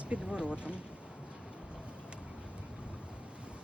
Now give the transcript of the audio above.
З підворотом.